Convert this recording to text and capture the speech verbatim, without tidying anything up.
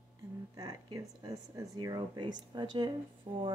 And that gives us a zero-based budget for